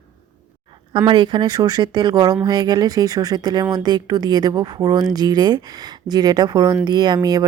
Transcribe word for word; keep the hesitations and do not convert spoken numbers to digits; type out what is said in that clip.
আমার এখানে সর্ষের তেল গরম হয়ে গেলে সেই সর্ষের তেলের মধ্যে একটু দিয়ে দেবো ফোড়ন জিরে। জিরেটা ফোড়ন দিয়ে আমি এবার।